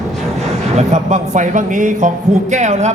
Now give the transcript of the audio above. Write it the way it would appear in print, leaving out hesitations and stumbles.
แล้วครับบั้งไฟบั้งนี้ของครูแก้วนะครับ